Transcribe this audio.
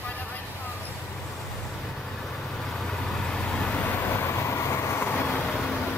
Bei der Einfahrt.